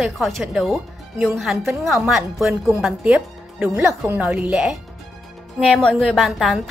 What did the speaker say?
Rời khỏi trận đấu, nhưng hắn vẫn ngạo mạn vươn cung bắn tiếp, đúng là không nói lý lẽ. Nghe mọi người bàn tán.